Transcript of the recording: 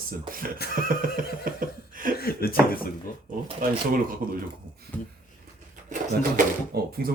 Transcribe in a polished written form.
왜 챙겼어 그거? 어? 아니 저걸로 갖고 놀려고. 풍선. 어, 풍선.